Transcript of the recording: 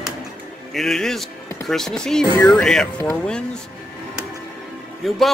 And it is Christmas Eve here at Four Winds, New Buffalo.